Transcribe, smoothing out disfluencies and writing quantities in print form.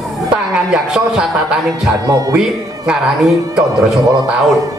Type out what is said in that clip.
Tangan yaksa satataning janma kuwi ngarani Candra Sengkala taun.